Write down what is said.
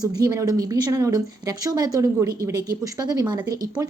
സുഗ്രീവനോടും വിഭീഷണനോടും രക്ഷോബലത്തോടും കൂടി ഇവിടേക്ക് പുഷ്പക വിമാനത്തിൽ ഇപ്പോൾ